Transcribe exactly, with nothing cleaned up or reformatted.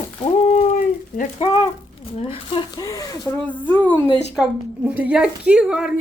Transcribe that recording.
Ой, яка розумничка, які гарні.